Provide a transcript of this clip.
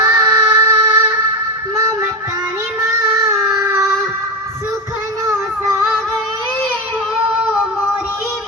મમતાની માં, સુખનો સાગર હો મોરી.